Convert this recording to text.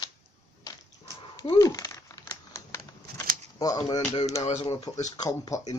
Woo. What I'm going to do now is I'm going to put this compote in.